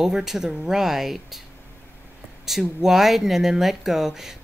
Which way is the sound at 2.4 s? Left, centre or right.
Centre.